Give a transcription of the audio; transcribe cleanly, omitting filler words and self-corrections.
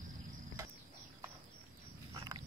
(no speech)